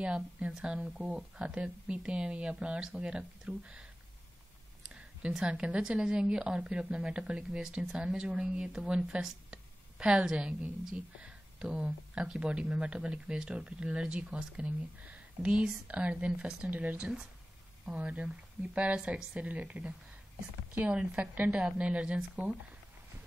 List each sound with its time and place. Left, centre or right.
0.0 s speech: centre
4.8 s a woman's voice: centre